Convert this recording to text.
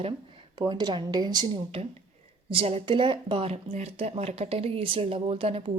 0.25 newton. ജലത്തിലെ ഭാരം നേരത്തെ മരക്കട്ടേന്റെ കേസിലുള്ള പോലെ തന്നെ.